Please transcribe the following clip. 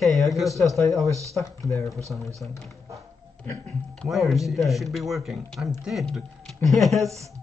I was stuck there for some reason. Oh, you're Why you dead. Should be working. I'm dead. Yes.